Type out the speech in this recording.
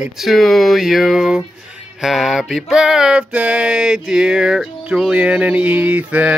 To you. Happy birthday, dear Julian and Ethan.